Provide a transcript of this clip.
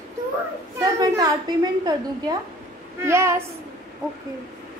Sir मैं card payment कर दूं क्या? यस। ओके।